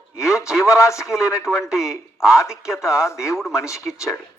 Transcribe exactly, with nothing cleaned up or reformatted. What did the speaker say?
ఏ జీవరాశికి లేనటువంటి ఆధిక్యత దేవుడు మనిషికి ఇచ్చాడు.